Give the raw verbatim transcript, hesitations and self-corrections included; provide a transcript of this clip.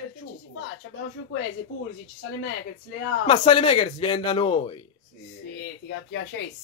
Che ci si fa? Abbiamo Chukwueze, Pulisic, Saelemaekers, Leao. Ma Saelemaekers viene da noi. Sì, ti piacesse.